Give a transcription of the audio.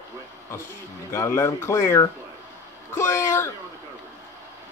Gotta let him clear. Clear.